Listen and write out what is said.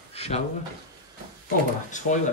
Shower. Oh, that toilet.